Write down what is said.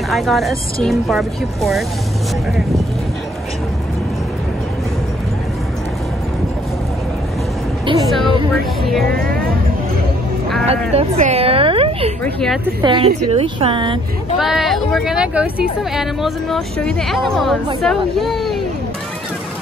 I got a steamed barbecue pork. Okay. So we're here at the fair. We're here at the fair and it's really fun. But we're gonna go see some animals and we'll show you the animals. So yay!